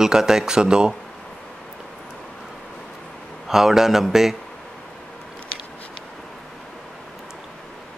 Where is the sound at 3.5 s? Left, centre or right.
Centre.